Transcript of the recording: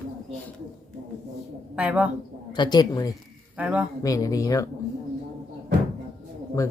ไปบ่ 27 มื้อนี้ ไปบ่ แม่นอีหลีเนาะ เบิ่ง